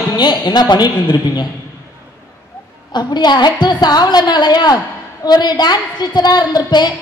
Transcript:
என்ன பண்ணிட்டு இருந்திருப்பீங்க? அப்படியா? ஆக்ட்ரஸ் ஆகலனாலயா ஒரு டான்ஸ் டீச்சரா இருந்திருப்பேன்.